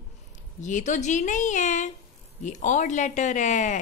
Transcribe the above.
ये तो जी नहीं है, ये ऑड लेटर है।